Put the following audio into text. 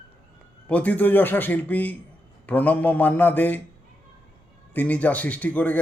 পতিতযশা শিল্পী প্রণম্য মান্না দে, তিনি যা সৃষ্টি করে।